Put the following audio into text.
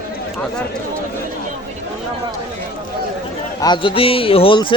আচ্ছা আচ্ছা আচ্ছা। আর যদি হোলসেল।